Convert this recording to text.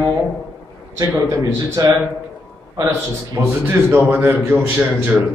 Czego i Tobie życzę oraz wszystkim. Pozytywną energią się dziel.